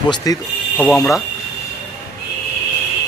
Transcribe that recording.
উপস্থিত হব আমরা।